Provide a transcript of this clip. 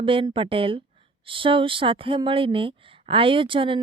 બેન પટેલ સૌ સાથે મળીને આયોજનને.